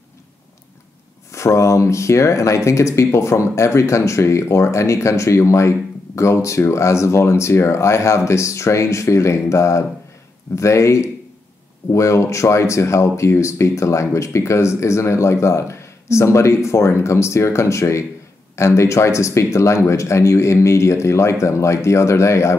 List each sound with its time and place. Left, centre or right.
1.3 s speech: left